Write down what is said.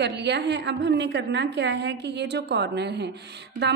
कर लिया है। अब हमने करना क्या है कि ये जो कॉर्नर है।